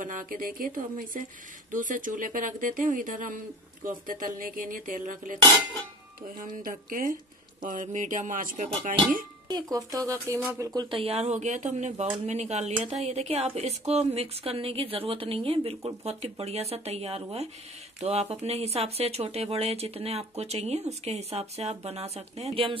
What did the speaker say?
बना के देखिए। तो हम इसे दूसरे चूल्हे पर रख देते हैं। इधर हम कोफ्ते तलने के लिए तेल रख लेते हैं। तो हम ढक के और मीडियम आंच पे पकाएंगे। ये कोफ्तों का कीमा बिल्कुल तैयार हो गया है। तो हमने बाउल में निकाल लिया था। ये देखिए, आप इसको मिक्स करने की ज़रूरत नहीं है, बिल्कुल बहुत ही बढ़िया सा तैयार हुआ है। तो आप अपने हिसाब से छोटे बड़े जितने आपको चाहिए उसके हिसाब से आप बना सकते हैं। मीडियम।